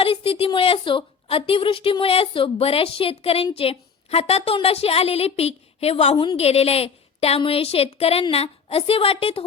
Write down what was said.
परिस्थितीमुळे असो, अतिवृष्टीमुळे असो, बऱ्याच शेतकऱ्यांचे हातातोंडाशी आलेले पीक हे वाहून गेलेले आहे. त्यामुळे शेतकऱ्यांना असे वाटत.